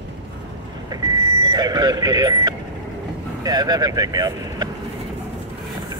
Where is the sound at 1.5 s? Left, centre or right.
Centre.